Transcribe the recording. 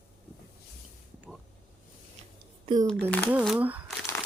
ಇದು ಬಂದು.